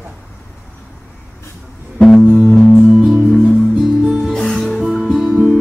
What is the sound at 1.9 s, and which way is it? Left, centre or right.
Music, centre.